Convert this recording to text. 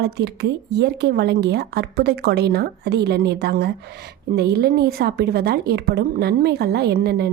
காலத்திற்கு இயற்கை வழங்கிய அற்புத கொடைனா அது இளநீர் தாங்க. இந்த இளநீர் சாப்பிடுவதால் ஏற்படும் நன்மைகள்லாம் என்னென்ன?